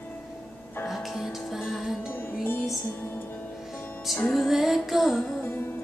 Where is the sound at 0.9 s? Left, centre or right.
Centre.